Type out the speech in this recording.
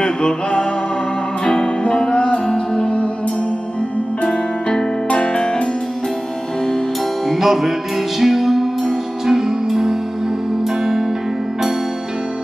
No religion too.